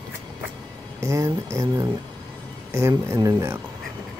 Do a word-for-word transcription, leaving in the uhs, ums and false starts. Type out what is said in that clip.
N and an M and an L.